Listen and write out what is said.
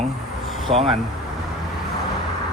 สองอัน